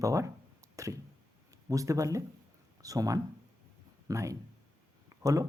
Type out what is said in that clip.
পাওয়ার 3। বুঝতে পারলে? সমান 9 হলো।